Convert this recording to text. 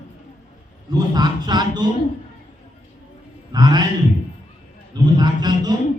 నువ్వు సాక్షాత్తు నారాయణువి, నువ్వు సాక్షాత్తు.